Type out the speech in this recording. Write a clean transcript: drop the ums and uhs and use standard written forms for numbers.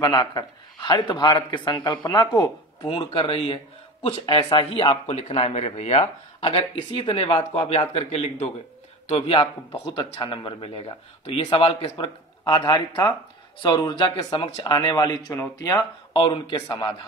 बनाकर हरित भारत के संकल्पना को पूर्ण कर रही है। कुछ ऐसा ही आपको लिखना है मेरे भैया। अगर इसी इतने बात को आप याद करके लिख दोगे तो भी आपको बहुत अच्छा नंबर मिलेगा। तो ये सवाल किस पर आधारित था? सौर ऊर्जा के समक्ष आने वाली चुनौतियां और उनके समाधान।